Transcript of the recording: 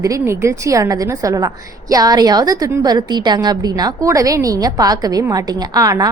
நெகிழ்ச்சியானதுன்னு சொல்லலாம். யாரையாவது துன்புறுத்திட்டாங்க அப்படின்னா கூடவே நீங்கள் பார்க்கவே மாட்டீங்க. ஆனால்